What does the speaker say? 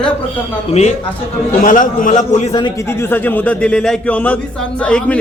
प्रकरणांमध्ये असे कमी तुम्हाला पोलिसांनी किती दिवसाची मुदत दिलेली आहे किंवा मग एक मिनिट.